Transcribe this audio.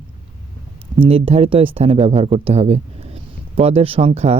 নির্ধারিত স্থানে ব্যবহার করতে হবে। পদের সংখ্যা।